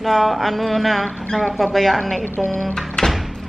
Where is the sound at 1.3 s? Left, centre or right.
Left.